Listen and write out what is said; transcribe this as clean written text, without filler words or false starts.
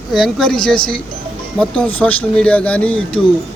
Enquiry చేసి మొత్తం social media కానీ ఇటు.